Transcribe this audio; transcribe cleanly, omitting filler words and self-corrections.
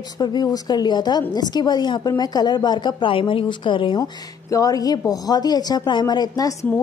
पर भी यूज़ कर लिया था। इसके बाद यहाँ पर मैं कलर बार का प्राइमर यूज़ कर रही हूँ और ये बहुत ही अच्छा प्राइमर है, इतना स्मूथ।